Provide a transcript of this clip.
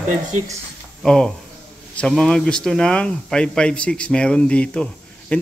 5-6. Oh, sa mga gusto ng 556, meron dito. And